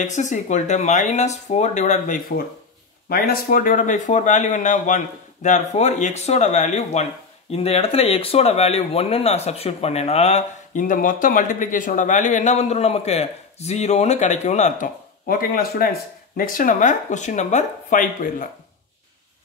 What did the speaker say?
X is equal to minus 4 divided by 4. Minus 4 divided by 4 value என்ன? 1. Therefore x ஓட value 1. இந்த இடத்துல x ஓட வேல்யூ 1 நான் சப்ஸ்டியூட் பண்ணேன்னா இந்த மொத்த மல்டிப்ளிகேஷனோட வேல்யூ என்ன வந்துடும் நமக்கு? 0ன்னு கிடைக்கும்னு அர்த்தம். ஓகேங்களா ஸ்டூடெண்ட்ஸ்? நெக்ஸ்ட் நம்ம கொஸ்டின் நம்பர் 5 போயிடலாம்.